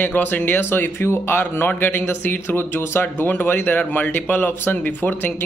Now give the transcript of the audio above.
Across India. So if you are not getting the seat through JoSAA, don't worry, there are multiple options. Before thinking